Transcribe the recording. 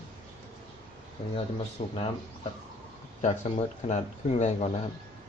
วันนี้เราจะมาสูบน้ำ จาก submerse ขนาดครึ่งแรงก่อนนะครับ